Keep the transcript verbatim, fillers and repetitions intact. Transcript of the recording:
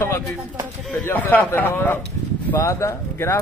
Σταματήσει. Παιδιά, αυτό είναι ένα όρο. Πάντα γράφει.